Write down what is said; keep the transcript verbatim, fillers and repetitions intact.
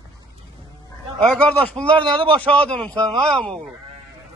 Ay qardaş, bunlar nədir? Başa dönüm sənin, ay oğlu.